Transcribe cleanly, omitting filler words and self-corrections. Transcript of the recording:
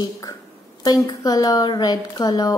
Pink color, red color,